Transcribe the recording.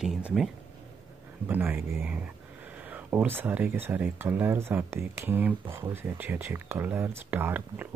Jeans में बनाए गए हैं। और सारे के सारे कलर्स आप देखें, बहुत से अच्छे अच्छे colours, dark blue.